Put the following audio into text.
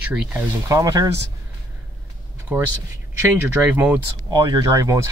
3,000 kilometers. Of course, if you change your drive modes, all your drive modes